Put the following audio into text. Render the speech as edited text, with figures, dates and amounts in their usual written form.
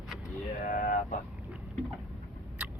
이야, 딱.